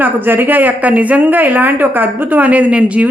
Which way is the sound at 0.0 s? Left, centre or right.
Right.